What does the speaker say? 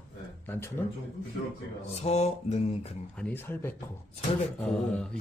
네. 난초는? 좀 부드럽지가. 서능금. 아니, 설백호. 설백호.